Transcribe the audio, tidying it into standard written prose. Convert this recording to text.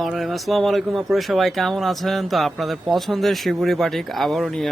আসসালামু আলাইকুম, আপনারা সবাই কেমন আছেন? তো আপনাদের পছন্দের শিবুরি বাটিক আবারও নিয়ে